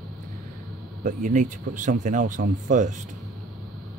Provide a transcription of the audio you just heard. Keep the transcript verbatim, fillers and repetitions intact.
But you need to put something else on first.